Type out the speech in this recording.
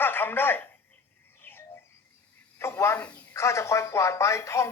ข้าทำได้ ทุกวันข้าจะคอยกวาดไปท่อง